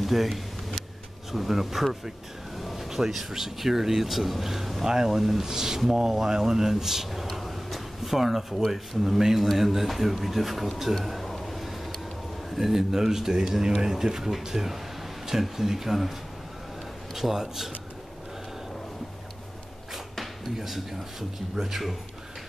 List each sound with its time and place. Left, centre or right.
0.0 s speech: centre
4.8 s speech: centre
7.1 s a sound: centre
8.1 s speech: centre
11.1 s a sound: centre
12.5 s speech: centre
17.3 s speech: centre
20.5 s speech: centre